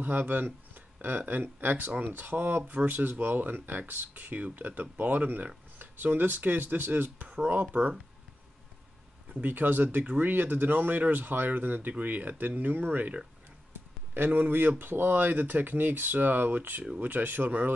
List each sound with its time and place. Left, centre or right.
0.0 s speech: right
9.3 s speech: right